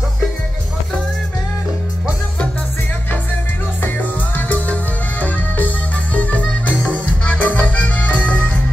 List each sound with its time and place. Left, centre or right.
3.8 s music: left